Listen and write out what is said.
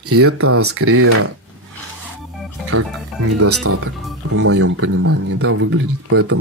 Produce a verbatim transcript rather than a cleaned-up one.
И это скорее как недостаток в моем понимании, да, выглядит. Поэтому.